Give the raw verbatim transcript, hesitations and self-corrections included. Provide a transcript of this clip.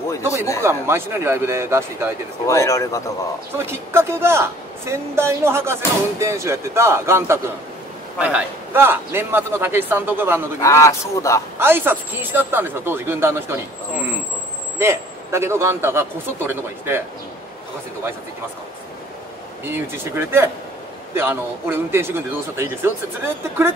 特に僕がもう毎週のようにライブで出していただいてるんですけど、加えられ方が、そのきっかけが仙台の博士の運転手をやってたガンタ君はいはいが年末のたけしさん特番の時に、ああそうだ、挨拶禁止だったんですよ当時軍団の人に、うん、でだけどガンタがこそっと俺のとこに来て、博士のとこ挨拶行きますかって耳打ちしてくれて、であの俺運転手軍でどうしたっていいですよって連れてってくれ。